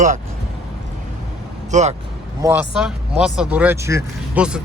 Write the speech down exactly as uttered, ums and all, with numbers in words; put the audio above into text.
Так. Так, маса. Маса, до речі, досить.